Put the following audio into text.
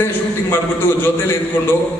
Shooting ಮಾಡ್ಬಿಟ್ಟು ಜೊತೆಲಿ ಇದ್ಕೊಂಡು.